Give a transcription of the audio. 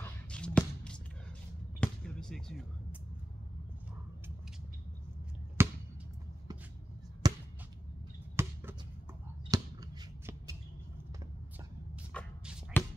7-6 you.